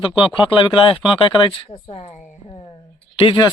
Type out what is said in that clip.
तर कोणा खोकला बिकला आहे, पुन्हा काय करायचं? कसं आहे हं. ते.